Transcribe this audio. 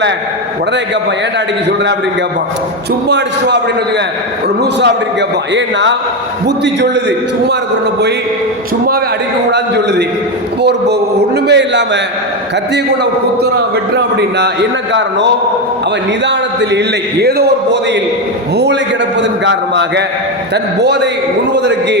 உடனே கேட்பான், ஏன்டா அடிக்க சொல்ற அப்படின்னு கேட்பான். சும்மா அடிச்சுவா அப்படின்னு வச்சுக்க, ஒரு லூசா அப்படின்னு கேட்பான். ஏன்னா புத்தி சொல்லுது, சும்மா இருக்கிறவனை போய் சும்மாவே அடிக்க கூடாதுன்னு சொல்லுது. இப்போ ஒரு ஒண்ணுமே இல்லாம கத்தியை கொண்டு அவன் குத்துறான் வெட்டுறான் அப்படின்னா என்ன காரணம்? அவன் நிதானத்தில் இல்லை, ஏதோ ஒரு போதையில் மூளை கிடப்பதன் காரணமாக தன் போதை உண்பதற்கு.